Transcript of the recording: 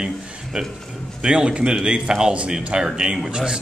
They only committed 8 fouls the entire game, which is